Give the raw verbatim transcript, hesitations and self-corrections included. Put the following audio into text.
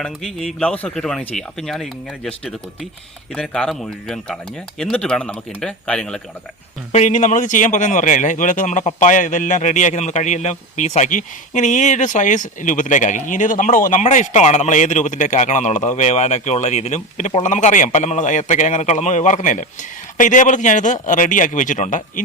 വേണമെങ്കിൽ ഈ ഗ്ലൗസ് ഒക്കെ ഇട്ട് വേണമെങ്കിൽ ചെയ്യാം. അപ്പം ഞാൻ ഇങ്ങനെ ജസ്റ്റ് ഇത് കൊത്തി ഇതിനെ കറ മുഴുവൻ കളഞ്ഞ് എന്നിട്ട് വേണം നമുക്ക് ഇതിന്റെ കാര്യങ്ങളൊക്കെ നടക്കാൻ. അപ്പോൾ ഇനി നമ്മൾ ചെയ്യാൻ പോകുന്നതെന്ന് പറഞ്ഞാൽ ഇതുപോലൊക്കെ നമ്മുടെ പപ്പായ ഇതെല്ലാം റെഡിയാക്കി നമ്മൾ കഴിയെല്ലാം പീസാക്കി ഇങ്ങനെ ഈ ഒരു സ്ലൈസ് രൂപത്തിലേക്കാക്കി. ഇനി ഇത് നമ്മുടെ നമ്മുടെ ഇഷ്ടമാണ് നമ്മൾ ഏത് രൂപത്തിലേക്ക് ആക്കണം എന്നുള്ളത്. വേവാനൊക്കെ ഉള്ള രീതിയിലും പിന്നെ പൊള്ള നമുക്കറിയാം പല നമ്മൾ ഏത്തക്ക അങ്ങനെയൊക്കെ നമ്മൾ വറക്കുന്നില്ലേ. അപ്പോൾ ഇതേപോലെ ഞാനിത് റെഡിയാക്കി വെച്ചിട്ടുണ്ട്. ഇനി.